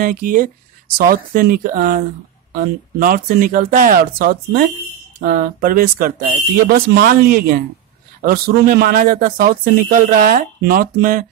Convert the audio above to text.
हैं कि ये साउथ से नॉर्थ से निकलता है और साउथ में प्रवेश करता है। तो ये बस मान लिए गए हैं। अगर शुरू में माना जाता है साउथ से निकल रहा है, नॉर्थ में।